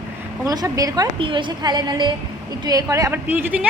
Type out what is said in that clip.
ওগুলো সব বের করে পিউ এসে খেলে, নালে একটু এ করে। আবার পিউ যদি।